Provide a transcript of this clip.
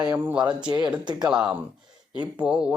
வரச்சே எடுத்துக்கலாம். இப்போ.